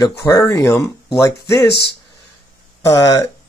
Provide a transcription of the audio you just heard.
Aquarium like this,